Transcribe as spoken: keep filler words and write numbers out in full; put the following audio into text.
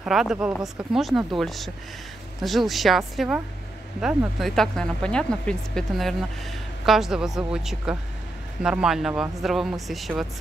Радовал вас как можно дольше, жил счастливо. Да, ну, и так, наверное, понятно. В принципе, это, наверное, каждого заводчика нормального, здравомыслящего.